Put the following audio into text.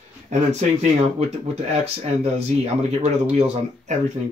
And then same thing with the X and the Z. I'm going to get rid of the wheels on everything.